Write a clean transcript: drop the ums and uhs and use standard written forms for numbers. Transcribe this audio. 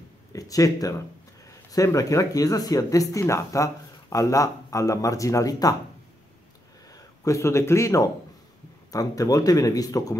eccetera. Sembra che la Chiesa sia destinata alla marginalità. Questo declino tante volte viene visto come